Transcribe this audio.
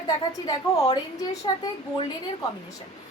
দেখাচ্ছি, দেখো অরেঞ্জের সাথে গোল্ডেনের কম্বিনেশন।